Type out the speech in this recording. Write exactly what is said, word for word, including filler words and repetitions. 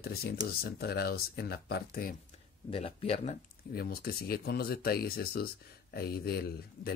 trescientos sesenta grados en la parte de la pierna. Y vemos que sigue con los detalles estos ahí del, del